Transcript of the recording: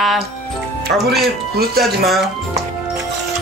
아무리 브루스하지만.